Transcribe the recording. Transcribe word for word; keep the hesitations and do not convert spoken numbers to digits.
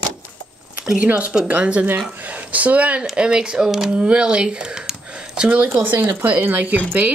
You can also put guns in there. So then it makes a really, it's a really cool thing to put in like your base.